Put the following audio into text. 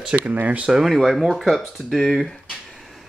Chicken there. So anyway, more cups to do.